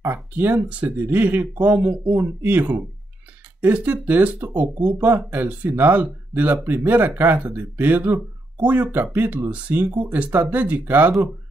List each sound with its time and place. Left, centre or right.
0.0 s speech: right
0.6 s speech: centre